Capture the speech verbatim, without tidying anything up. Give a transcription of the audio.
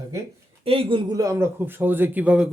থাকে। এই গুণগুলো আমরা খুব সহজে কিভাবে।